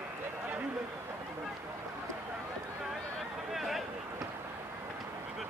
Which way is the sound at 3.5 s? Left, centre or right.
Centre.